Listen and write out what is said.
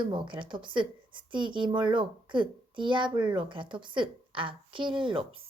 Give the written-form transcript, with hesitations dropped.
케라톱스, 스티기몰로크, 디아블로 케라톱스, 아킬롭스.